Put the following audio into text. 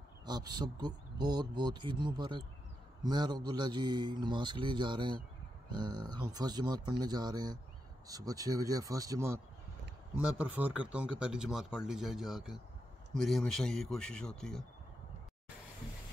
आप सबको बहुत बहुत ईद मुबारक। मैं और अब्दुल्ला जी नमाज के लिए जा रहे हैं। हम फर्स्ट जमात पढ़ने जा रहे हैं। सुबह 6 बजे फर्स्ट जमात। मैं प्रेफर करता हूँ कि पहली जमात पढ़ ली जाए जाके, मेरी हमेशा ये कोशिश होती है।